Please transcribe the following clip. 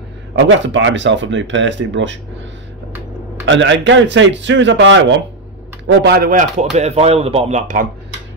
I'm going to have to buy myself a new pasting brush. And I guarantee, as soon as I buy one, oh, by the way, I put a bit of oil in the bottom of that pan.